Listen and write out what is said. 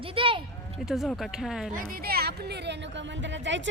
इथं झोका खेळायला. दिदे, आपण रेणुका मंदिरात जायचं.